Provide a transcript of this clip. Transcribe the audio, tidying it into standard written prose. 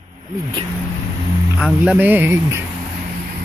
Lamig. Ang lamig.